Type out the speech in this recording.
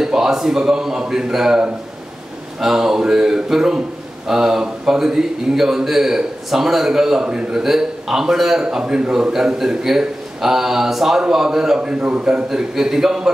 இப்போ ஆசிவகம் அப்படின்ற ஒரு பெரும் பகுதி. இங்க வந்து சமணர்கள் அப்படின்றது, அமணர் அப்படின்ற ஒரு கருத்து இருக்கு, சார்வாகர் அப்படின்ற ஒரு கருத்து இருக்கு, திகம்பர்.